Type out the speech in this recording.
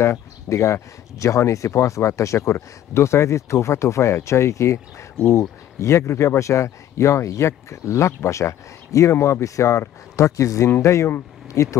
دیگه جهان سپاس و تشکر. دوستای عزیز، تحفه تحفه، چاهی که او 1 روپیه باشه یا 1 لک باشه، ای ره ما بسیار تا که زنده یم ای.